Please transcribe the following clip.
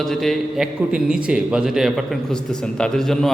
বাজেটে 1 কোটির নিচে বাজেটে অ্যাপার্টমেন্ট খুঁজতেছেন তাদের জন্য।